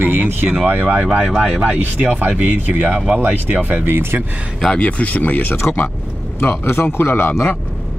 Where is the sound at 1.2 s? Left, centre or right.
Centre; by 4.2 s right.